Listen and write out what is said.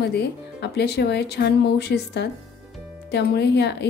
मध्ये आपल्या शेवया छान मऊ शिजतात, त्यामुळे ह्या.